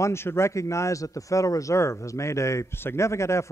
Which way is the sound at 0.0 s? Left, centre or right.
Left.